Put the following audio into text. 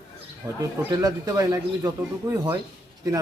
হয়তো টোটালটা দিতে পারি না, কিন্তু যতটুকুই হয়।